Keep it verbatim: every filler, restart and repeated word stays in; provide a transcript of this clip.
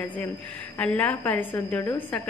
అల్లాహ్ పరిశుద్ధుడు, సకల.